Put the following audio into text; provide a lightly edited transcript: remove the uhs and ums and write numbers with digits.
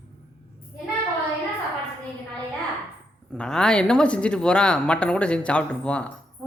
என்ன சாப்பாடு செஞ்சீங்க காலையில? நான் என்னமோ செஞ்சுட்டு போகிறேன், மட்டன் கூட செஞ்சு சாப்பிட்ருப்போம்.